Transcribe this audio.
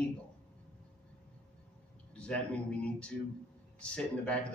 Eagle. Does that mean we need to sit in the back of